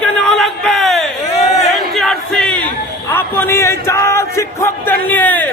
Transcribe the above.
নেওয়া লাগবে। এনটিআরসি, আপনি এই জাল শিক্ষকদের নিয়ে।